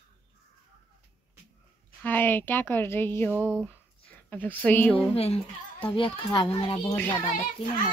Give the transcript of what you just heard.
हाय, क्या कर रही हो? अभी सोई हो? तबीयत खराब है मेरा बहुत ज़्यादा, लगती नहीं।